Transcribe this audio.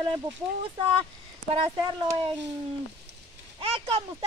En pupusa, para hacerlo en... Es como usted.